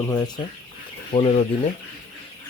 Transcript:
হয়েছে 15 দিনে।